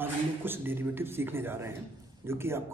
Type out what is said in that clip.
आज हम लोग कुछ डेरिवेटिव सीखने जा रहे हैं जो कि आपको।